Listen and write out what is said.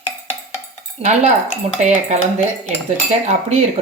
நல்லா முட்டையை கலந்து எடுத்து வச்சுட்டேன். அப்படியே இருக்கட்டும்.